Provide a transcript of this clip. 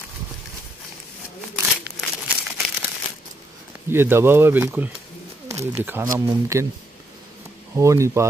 ये दबा हुआ है बिल्कुल, ये दिखाना मुमकिन हो नहीं पा।